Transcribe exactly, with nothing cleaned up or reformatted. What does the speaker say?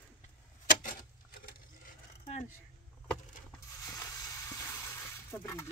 پنج.